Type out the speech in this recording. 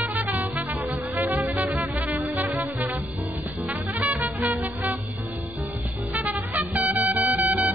(no speech)